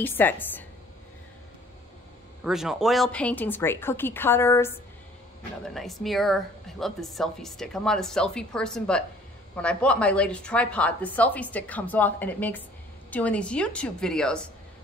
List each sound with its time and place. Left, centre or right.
0.0 s speech: centre
2.4 s a woman's voice: centre